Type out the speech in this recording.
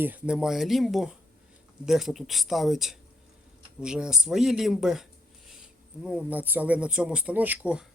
Немає лімбу. Дехто тут ставить вже свої лімби. Ну, але на цьому станочку.